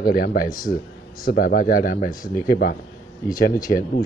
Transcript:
个240，480加240，你可以把以前的钱陆。